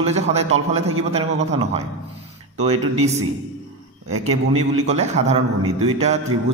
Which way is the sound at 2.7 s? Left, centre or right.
Right.